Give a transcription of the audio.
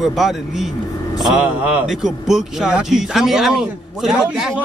We're about to leave, so they could book y'all G's. I mean, so they could.